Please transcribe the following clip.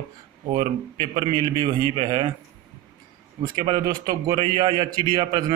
और पेपर मिल भी वहीं पे है। उसके बाद दोस्तों गोरैया या चिड़िया प्रजनन।